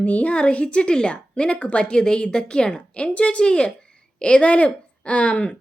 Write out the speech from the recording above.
നീ അർഹിച്ചിട്ടില്ല. നിനക്ക് പറ്റിയതേ ഇതൊക്കെയാണ്. എൻജോയ് ചെയ്യ്. ഏതായാലും.